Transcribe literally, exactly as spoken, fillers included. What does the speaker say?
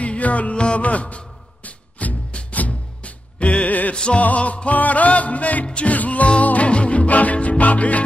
Your lover. It's all part of nature's law.